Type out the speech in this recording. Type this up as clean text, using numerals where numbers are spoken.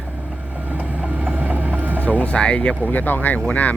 สงสัยเดี๋ยวผมจะต้องให้หัวหน้า